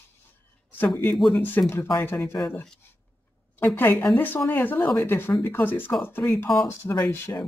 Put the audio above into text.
So it wouldn't simplify it any further. Okay, and this one here is a little bit different because it's got three parts to the ratio.